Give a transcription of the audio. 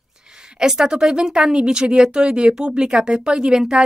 È stato per 20 anni vice direttore di Repubblica per poi diventare